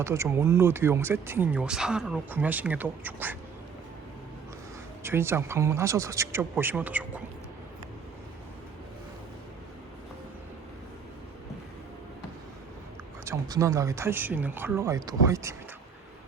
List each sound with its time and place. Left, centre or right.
0.0 s speech: centre
5.0 s speech: centre
13.2 s speech: centre